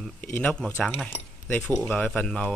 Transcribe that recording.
inox màu trắng này, dây phụ vào cái phần màu.